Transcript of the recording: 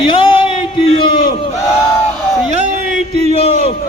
CITU, CITU.